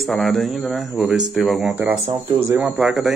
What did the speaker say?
Instalada ainda, né? Vou ver se teve alguma alteração, porque eu usei uma placa da